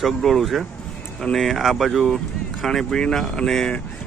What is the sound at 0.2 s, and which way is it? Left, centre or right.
Speech, centre.